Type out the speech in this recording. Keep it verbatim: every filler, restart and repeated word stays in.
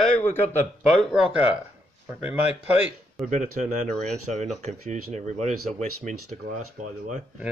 Hey, we've got the boat rocker with my mate Pete. We better turn that around so we're not confusing everybody. It's a Westminster glass, by the way.